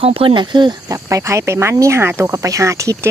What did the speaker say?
ของเพิ่นน่ะคือแบบไปไผไปมันมีหาตัวก็ไปหาทิศเด้.